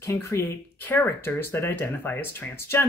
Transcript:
can create characters that identify as transgender.